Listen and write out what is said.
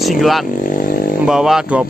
Singgelan membawa